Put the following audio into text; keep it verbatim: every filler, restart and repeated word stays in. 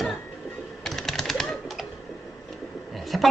네, 세판.